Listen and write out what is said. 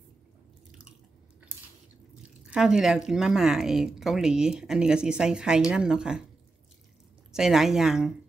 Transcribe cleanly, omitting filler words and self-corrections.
คราวที่แล้วกินมาม่าไอ้เกาหลี อันนี้ก็สิใส่ไข่นำเนาะค่ะ ใส่หลายอย่าง